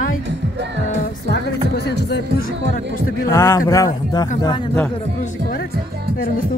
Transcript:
Slagalica koja se inače zove Pruži korak, pošto je bila nekada bravo, da, kampanja doktora Pruži korak. Verujem da ste